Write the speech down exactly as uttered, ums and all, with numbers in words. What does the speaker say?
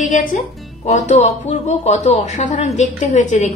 গেছে। কত অপূর্ব, কত অসাধারণ দেখতে হয়েছে দেখুন।